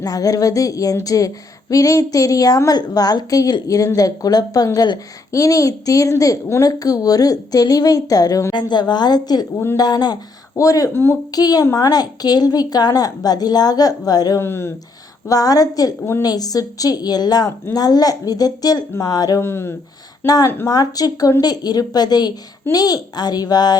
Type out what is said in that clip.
நகர்வது என்று விடை தெரியாமல் வாழ்க்கையில் இருந்த குழப்பங்கள் இனி தீர்ந்து உனக்கு ஒரு தெளிவை தரும். அந்த வாரத்தில் உண்டான ஒரு முக்கியமான கேள்விக்கான பதிலாக வரும். வாரத்தில் உன்னை சுற்றி எல்லாம் நல்ல விதத்தில் மாறும். நான் மாற்றிக்கொண்டு இருப்பதை நீ அறிவாய்.